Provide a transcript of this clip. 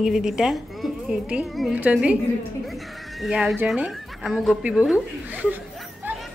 ଦିଟା ଏଇଠି ବୁଲୁଛନ୍ତି। ଇଏ ଆଉ ଜଣେ ଆମ ଗୋପୀ ବୋହୂ।